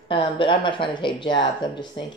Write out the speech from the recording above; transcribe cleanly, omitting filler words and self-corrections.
But I'm not trying to take jabs. I'm just thinking.